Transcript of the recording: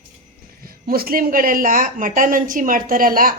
ಮುಸ್ಲಿಮ್ಗಳೆಲ್ಲ mutton ಹಂಚಿ ಮಾಡ್ತಾರಲ್ಲ.